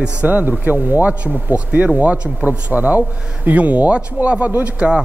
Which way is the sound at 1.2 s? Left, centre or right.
Right.